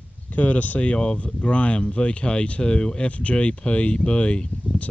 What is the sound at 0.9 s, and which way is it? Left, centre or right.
Speech, left.